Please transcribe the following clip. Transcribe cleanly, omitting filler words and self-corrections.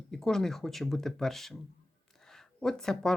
І кожен хоче бути першим. От ця пара.